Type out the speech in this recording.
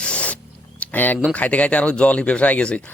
একদম খাইতে খাইতে আর জল হিপে গেছে।